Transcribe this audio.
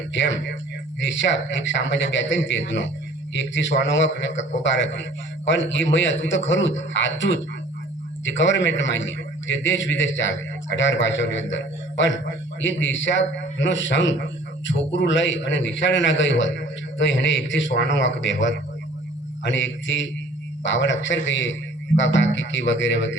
જેમ દિશા એક સામાન્ય બે ત્રણ પેજનો, 1થી 100નો અંક અને કક્કો બારકડી, પણ એ મય હતું તો ખરું જ, સાચું જ, જે ગવર્મેન્ટ માન્ય, જે દેશ વિદેશ ચાલે 18 ભાષાઓની અંદર. પણ એ દિશાનો સંઘ છોકરું લઈ અને નિશાળે ના ગઈ હોત તો એને 1થી 100નો અંક બે હોત અને 1થી 52 અક્ષર કહીએ, કા કા કી કી વગેરે વગેરે.